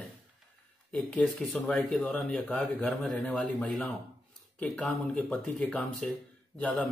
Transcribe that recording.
एक केस की सुनवाई के दौरान यह कहा कि घर में रहने वाली महिलाओं के काम उनके पति के काम से ज्यादा।